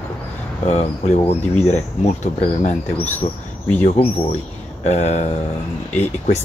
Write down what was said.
Volevo condividere molto brevemente questo video con voi e questa.